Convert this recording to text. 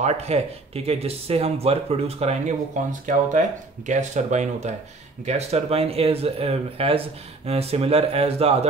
है, ठीक है, जिससे हम वर्क प्रोड्यूस कराएंगे वो कौन क्या होता है, गैस टरबाइन होता है। Gas turbine is as similar as the other।